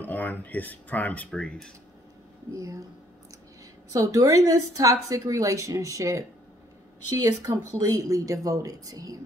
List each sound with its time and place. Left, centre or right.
0.0 s speech: left
1.3 s speech: centre
2.5 s a woman's voice: right
3.9 s a woman's voice: right
7.2 s a woman's voice: right